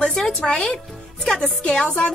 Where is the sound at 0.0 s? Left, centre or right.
Centre.